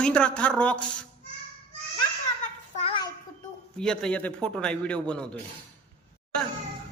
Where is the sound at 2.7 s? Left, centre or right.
Left.